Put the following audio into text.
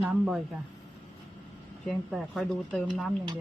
น้ำบ่อยค่ะ เพียงแต่คอยดูเติมน้ำอย่างเดียว